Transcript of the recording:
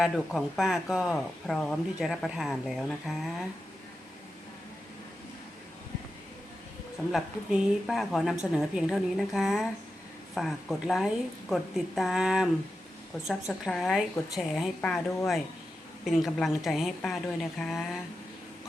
ลาดุกของป้าก็พร้อมที่จะรับประทานแล้วนะคะ สำหรับคลิปนี้ป้าขอนำเสนอเพียงเท่านี้นะคะ ฝากกดไลค์ กดติดตาม กด Subscribe กดแชร์ให้ป้าด้วย เป็นกำลังใจให้ป้าด้วยนะคะ